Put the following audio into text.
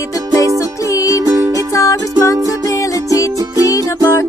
The place so clean. It's our responsibility to clean up our